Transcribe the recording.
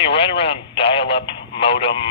Right around dial-up modem.